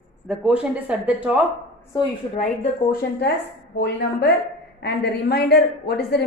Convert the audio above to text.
The quotient is at the top, so you should write the quotient as whole number, and the remainder, what is the